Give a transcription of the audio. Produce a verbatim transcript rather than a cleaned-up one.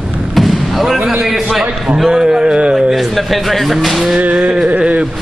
I would have thought they just went no. Like this and the pin's right here. No.